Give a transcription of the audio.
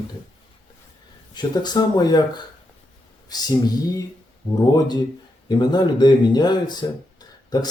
Що так само, як в сім'ї, у роді, імена людей міняються, так.